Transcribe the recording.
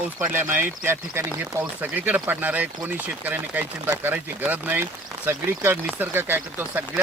पाऊस पडला नाही त्या ठिकाणी हे पाऊस सगळीकडे पडणार आहे. कोणी शेतकऱ्यांनी काही चिंता करायची गरज नाही. सगळीकडे निसर्ग काय करतो सगळ्या.